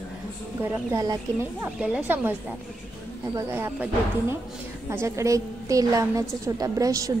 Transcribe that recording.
गरम झाला की नाही आपल्याला समजणार. हे बघा, या पद्धतीने माझ्याकडे एक तेल लावण्याचा छोटा ब्रशसुद्धा.